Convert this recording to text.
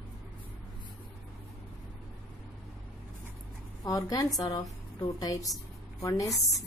Organs are of two types. One is